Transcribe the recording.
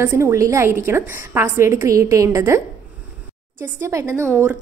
ഉള്ളിലായിരിക്കണം password create ചെയ്യേണ്ടത്. Just പെട്ടെന്ന് ഓർത്ത്.